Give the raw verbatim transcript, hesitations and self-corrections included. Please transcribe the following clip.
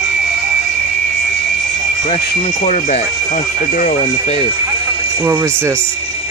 Freshman quarterback punched a girl in the face. Where was this?